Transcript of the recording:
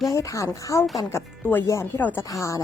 พื่อให้ทานเข้ากันกับตัวแยมที่เราจะทา